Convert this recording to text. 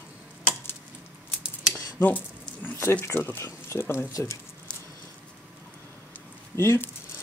Ну, цепь, что тут? Цепь, она и цепь. И